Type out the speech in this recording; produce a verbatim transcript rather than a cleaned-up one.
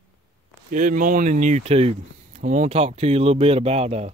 Good morning, YouTube. I want to talk to you a little bit about uh,